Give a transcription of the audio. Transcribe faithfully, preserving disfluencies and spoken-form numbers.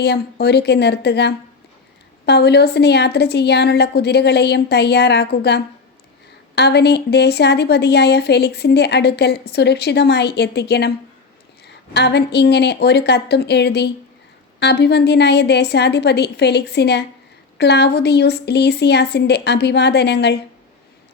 ഒരുക്കി നിർത്തുക. പൗലോസിന് യാത്ര ചെയ്യാനുള്ള കുതിരകളെയും തയ്യാറാക്കുക. അവനെ ദേശാധിപതിയായ ഫെലിക്സിന്റെ അടുക്കൽ സുരക്ഷിതമായി എത്തിക്കണം. അവൻ ഇങ്ങനെ ഒരു കത്തും എഴുതി: അഭിവന്ദ്യനായ ദേശാധിപതി ഫെലിക്സിന് ക്ലാവുദിയൂസ് ലീസിയാസിന്റെ അഭിവാദനങ്ങൾ.